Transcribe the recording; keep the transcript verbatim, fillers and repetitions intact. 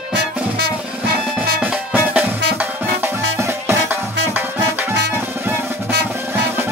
(no speech)